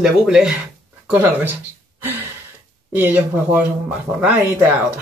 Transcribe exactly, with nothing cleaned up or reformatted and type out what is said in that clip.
De Bubble, cosas de esas. Y ellos pues juegan más Fortnite, a otras.